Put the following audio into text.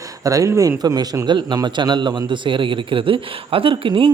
Railway இன்ஃபர்மேஷன்கள் நம்ம சேனலில் வந்து சேர இருக்கிறது. அதற்கு நீங்கள்